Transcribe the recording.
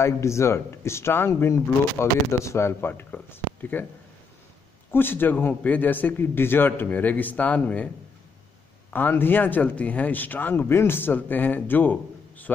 Like desert, strong wind blow away the soil particles. ठीक है, कुछ जगहों पे जैसे कि डिजर्ट में, रेगिस्तान में आंधियां चलती हैं, स्ट्रांग विंड्स चलते हैं जो